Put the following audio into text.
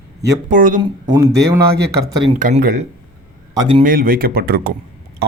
எப்பொழுதும் உன் தேவனாகிய கர்த்தரின் கண்கள் அதின் மேல் வைக்கப்பட்டிருக்கும்.